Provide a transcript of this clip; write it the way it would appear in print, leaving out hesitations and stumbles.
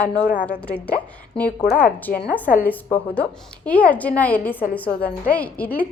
ಅನ್ನೋರು ಯಾರಾದರೂ ಇದ್ದರೆ ನೀವು ಕೂಡ ಅರ್ಜಿಯನ್ನು ಸಲ್ಲಿಸಬಹುದು. ಈ ಅರ್ಜಿನ ಎಲ್ಲಿ ಸಲ್ಲಿಸೋದಂದರೆ ಇಲ್ಲಿ.